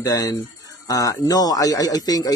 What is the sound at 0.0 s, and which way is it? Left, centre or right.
Speech, left.